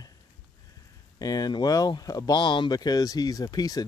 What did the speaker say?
And, well, a bomb because he's a piece of